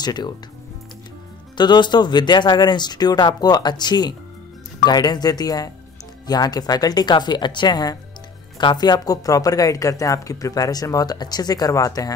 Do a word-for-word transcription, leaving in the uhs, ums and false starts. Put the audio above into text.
Institute. तो दोस्तों, Vidyasagar institute आपको अच्छी गाइडेंस देती है। यहाँ के फैकल्टी काफ़ी अच्छे हैं, काफ़ी आपको प्रॉपर गाइड करते हैं, आपकी प्रिपरेशन बहुत अच्छे से करवाते हैं।